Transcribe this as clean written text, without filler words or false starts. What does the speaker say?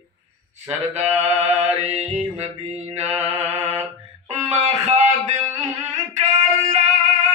सरदारी Medina. मा खादिम का अल्लाह।